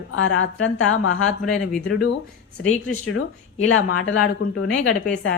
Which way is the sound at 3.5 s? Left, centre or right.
Left.